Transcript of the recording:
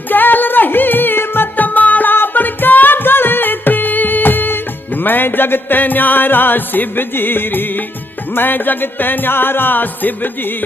गैल रही मत माला बनके गल की। मैं जगत न्यारा शिव जी री, मैं जगत न्यारा शिव जी।